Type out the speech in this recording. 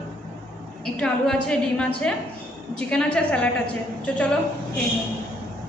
একটু আলু আছে, ডিম আছে, চিকেন আছে, স্যালাড আছে। তো চলো খেয়ে নিই।